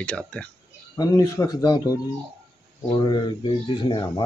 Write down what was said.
चाहते हैं। हम निष्पक्ष जांच हो जी, और जो जिसने हमारा।